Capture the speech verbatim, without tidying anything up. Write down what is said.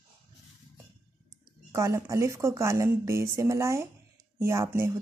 Column अलिफ को column बे से मिलाएं या आपने।